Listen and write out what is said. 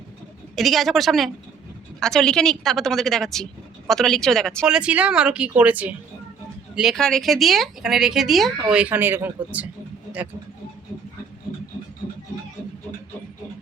এদিকে আছে করে সামনে। আচ্ছা, ও লিখে নিক, তারপর তোমাদেরকে দেখাচ্ছি কতটা লিখছে, ও দেখাচ্ছি। বলেছিলাম আরও কি করেছে, লেখা রেখে দিয়ে, এখানে রেখে দিয়ে ও এখানে এরকম করছে, দেখো।